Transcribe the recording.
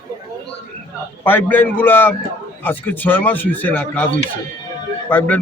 পাইপলাইনগুলা আজকে 6 মাস হয়েছে না কাজ হয়েছে পাইপলাইন।